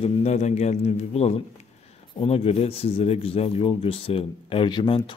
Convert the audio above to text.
Nereden geldiğini bir bulalım. Ona göre sizlere güzel yol gösterelim. Ercüment.